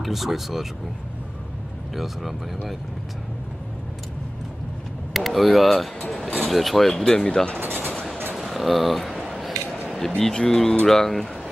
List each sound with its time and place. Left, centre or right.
0.0 s speech: centre
5.1 s speech: centre
7.6 s a sound: right
8.4 s scissors: centre
9.9 s speech: centre